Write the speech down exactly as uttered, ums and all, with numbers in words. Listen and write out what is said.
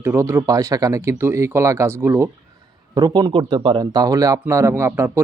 একটু রৌদ্র পায়, সেখানে কিন্তু এই কলা গাছগুলো রোপণ করতে পারেন। তাহলে আপনার এবং আপনার।